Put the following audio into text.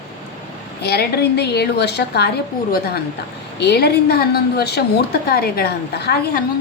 2ರಿಂದ 7 ವರ್ಷ ಕಾರ್ಯಪೂರ್ವದ ಹಂತ, 7ರಿಂದ 11 ವರ್ಷ ಮೂರ್ತ ಕಾರ್ಯಗಳ ಹಂತ, ಹಾಗೆ 11.